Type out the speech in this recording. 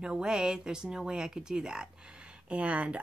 No way, there's no way I could do that. And